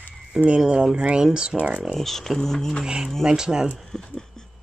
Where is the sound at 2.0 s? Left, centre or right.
Centre.